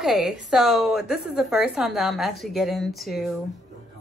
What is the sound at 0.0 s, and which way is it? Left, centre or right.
A woman's voice, centre.